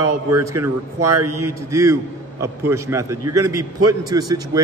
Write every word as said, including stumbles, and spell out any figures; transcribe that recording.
Where it's gonna require you to do a push method. You're gonna be put into a situation.